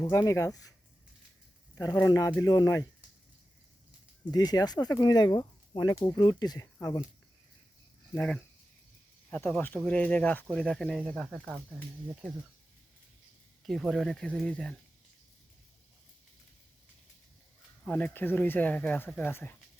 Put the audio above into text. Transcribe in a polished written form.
বোকামি কাজ, তারপরে না দিলেও নয়, দিয়েছি, আস্তে আস্তে কমে যাইব। অনেক উপরে উঠতেছে আগুন। দেখেন এত কষ্ট করে এই যে গাছ করে, দেখেন এই যে গাছের কাজ, দেখেন এই যে খেজুর কী পরিমাণে খেজুর হয়েছে, অনেক খেজুর হয়েছে এক গাছে গাছে।